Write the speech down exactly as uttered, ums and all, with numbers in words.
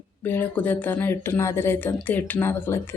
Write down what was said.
ಬೇಳೆ ಕುದಿಯತನ ಹಿಟ್ಟು ನಾದಿರೈತಂತ ಹಿಟ್ಟು ನಾದಕ್ಲತ್ತಿದ್ದೆ.